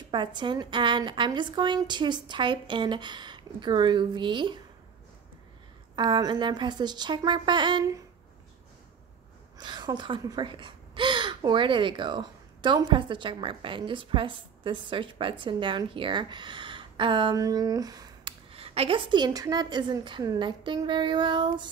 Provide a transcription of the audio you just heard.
Button, and I'm just going to type in Grouvee, and then press this check mark button. Hold on, where did it go? Don't press the check mark button, just press the search button down here. I guess the internet isn't connecting very well.